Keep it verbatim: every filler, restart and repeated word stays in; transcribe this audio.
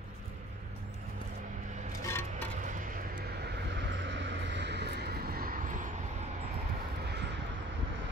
(no speech)